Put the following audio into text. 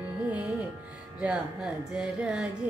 Rajaraja.